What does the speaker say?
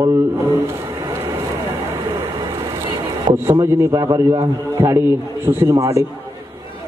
को समझ नहीं पाया पर जो खिलाड़ी सुशील महाडे।